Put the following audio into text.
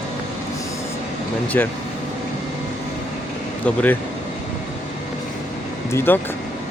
Będzie dobry widok.